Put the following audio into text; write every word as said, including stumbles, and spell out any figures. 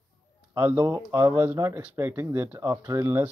Although I was not expecting that after illness.